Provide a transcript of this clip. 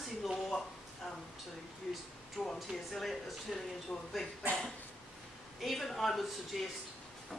Law, to draw on T.S. Eliot, is turning into a big bank. Even I would suggest